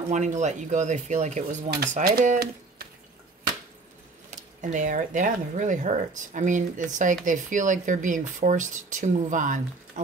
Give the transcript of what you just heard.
Wanting to let you go. They feel like it was one-sided. And they're really hurt. I mean, it's like they feel like they're being forced to move on.